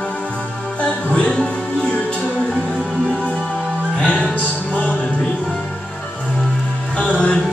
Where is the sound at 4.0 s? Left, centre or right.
Left.